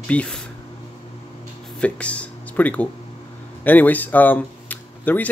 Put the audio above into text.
Beef Fix. It's pretty cool. Anyways, the reason